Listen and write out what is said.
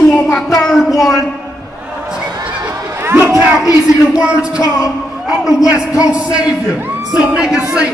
On my third one. Look how easy the words come. I'm the West Coast savior. So niggas say.